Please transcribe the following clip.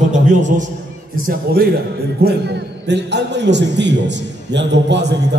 Contagiosos que se apoderan del cuerpo, del alma y los sentidos, y al compás de guitarra.